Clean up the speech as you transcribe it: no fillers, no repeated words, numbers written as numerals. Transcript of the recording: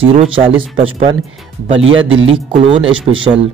04055 Ballia Delhi clone special.